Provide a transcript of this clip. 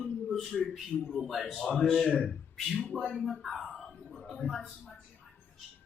것을 비유로 말씀하시고 아멘. 비유가 아니면 아무것도 말씀하지 아니하십니다.